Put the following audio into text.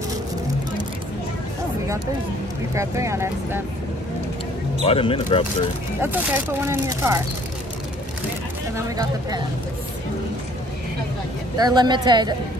Oh, we got three. We grabbed three on accident. Well, I didn't mean to grab three. That's okay. Put one in your car. And then we got the pins. They're limited.